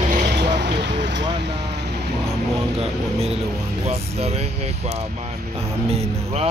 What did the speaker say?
Wake, e Bwana, Na mwanga wa milele uangazie. Wastarehe kwa amani. Amina.